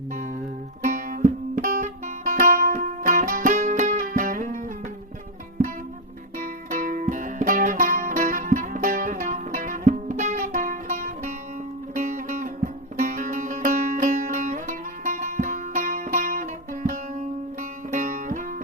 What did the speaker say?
(no speech)